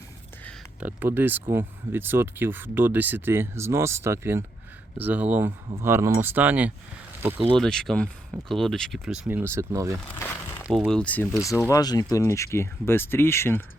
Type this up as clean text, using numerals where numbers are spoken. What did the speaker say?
Так, по диску відсотків до 10 знос, так він загалом в гарному стані. По колодочкам, колодочки плюс-мінус як нові. По вилці без зауважень, пильнички без тріщин.